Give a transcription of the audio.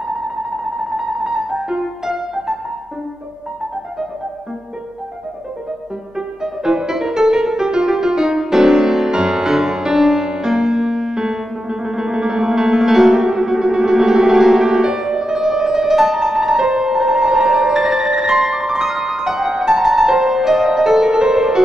(no speech)